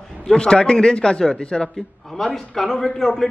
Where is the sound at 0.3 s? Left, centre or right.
Left.